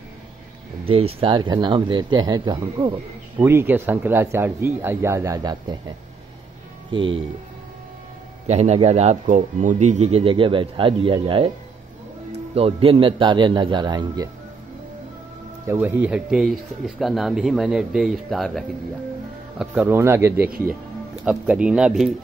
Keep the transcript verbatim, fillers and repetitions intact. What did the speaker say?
Day star का नाम लेते हैं तो हमको पुरी के शंकराचार्य जी याद आ जाते हैं कि कहीं अगर आपको मोदी जी की जगह बैठा दिया जाए तो दिन में तारे नजर आएंगे। तो वही है डे, इसका नाम ही मैंने डे स्टार रख दिया। अब कोरोना के देखिए, अब करीना भी।